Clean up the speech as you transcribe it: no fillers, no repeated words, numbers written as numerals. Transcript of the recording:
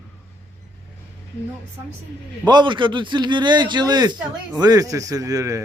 Ну, сам сельдерей. Бабушка, тут сельдерей чи листя? Листя, листя, Листя листя. Сельдерей.